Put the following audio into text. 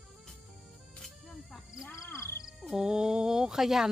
เครื่องตัดหญ้า โอ้ขยัน